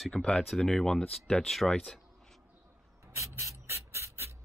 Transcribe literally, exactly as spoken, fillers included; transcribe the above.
Compared to the new one that's dead straight.